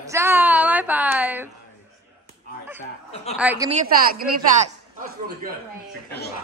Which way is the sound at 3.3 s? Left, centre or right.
Centre.